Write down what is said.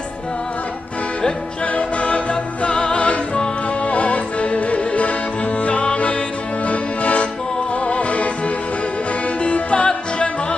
E c'è una pianta di rose, ti amo e non ti spose, di pace.